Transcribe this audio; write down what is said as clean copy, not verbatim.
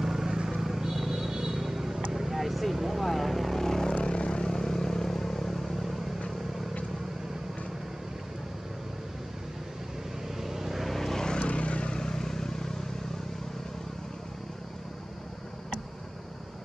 Ai xịn nữa mà.